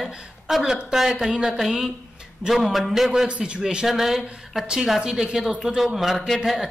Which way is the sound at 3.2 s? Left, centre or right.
Right.